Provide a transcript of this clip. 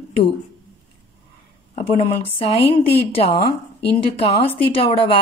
2. அப்போ நம்மளுக்கு sine theta into cos தீட்டாவோட.